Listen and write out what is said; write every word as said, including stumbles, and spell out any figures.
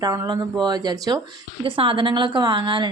ടൗണിലൊന്ന് പോകാൻ വിചാരിച്ചു. എനിക്ക് സാധനങ്ങളൊക്കെ വാങ്ങാനുണ്ട്.